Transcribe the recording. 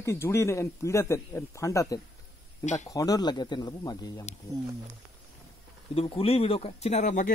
Kin juri ne en pida ted, en phanda ted, enda khondor lage te ena do bu mageya mente. Judi bu kuli midoka, china re mage.